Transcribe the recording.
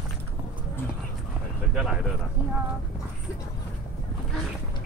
人家来了啦。你好。